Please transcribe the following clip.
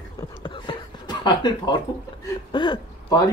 발 바로? 발이.